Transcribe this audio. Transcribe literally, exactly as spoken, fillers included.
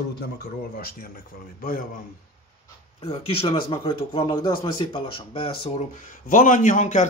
Nem akar olvasni, ennek valami baja van. Kislemez meghajtók vannak, de azt majd szépen lassan beszórom. Van annyi hangkártya,